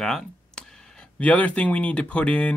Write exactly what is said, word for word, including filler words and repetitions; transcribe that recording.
That. The other thing we need to put in